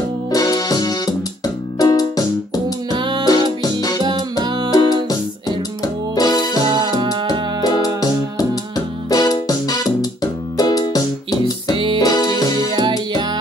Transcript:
Una vida más hermosa. Y sé que hay